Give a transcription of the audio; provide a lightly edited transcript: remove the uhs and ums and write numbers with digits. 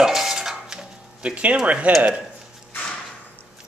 The camera head.